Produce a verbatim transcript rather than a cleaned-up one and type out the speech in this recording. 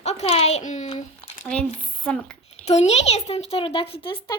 Okej, mm. Więc zamykam. To nie jest ten pterodaktyl, to jest